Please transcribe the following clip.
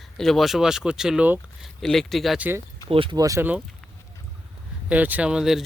এই যে বসবাস করছে লোক, ইলেকট্রিক আছে, পোস্ট বসানো। এ হচ্ছে আমাদের।